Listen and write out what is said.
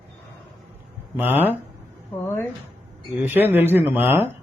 మా ఈ విషయం తెలిసింది మా.